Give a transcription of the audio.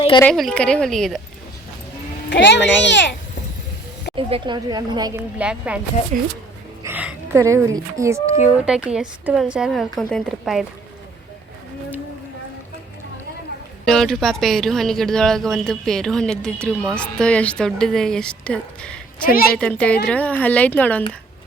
ಕರೆ ಹುಲಿ, ಕರೆ ಹುಲಿ ಇದು. ಇರ್ಬೇಕು ನೋಡ್ರಿ ನಮ್ಮ ಮನ್ಯಾಗಿನ ಬ್ಲ್ಯಾಕ್ ಪ್ಯಾಂಥರ್ ಕರೆ ಹುಲಿ. ಎಷ್ಟು ಕ್ಯೂಟಾಗಿ, ಎಷ್ಟು ಮನುಷ್ಯರು ಹೊಲ್ಕೊಂತೈತ್ರಿಪ್ಪ ಇದು. ನೋಡ್ರಿಪ್ಪ, ಪೇರು ಹಣ್ಣು ಗಿಡದೊಳಗೆ ಒಂದು ಪೇರು ಹಣ್ಣು ಎದ್ದಿತ್ರಿ. ಮಸ್ತ್, ಎಷ್ಟು ದೊಡ್ಡದೆ, ಎಷ್ಟು ಚಂದ ಐತೆ ಅಂತ ಹೇಳಿದ್ರ. ಅಲ್ಲೈತೆ ನೋಡೊಂದು.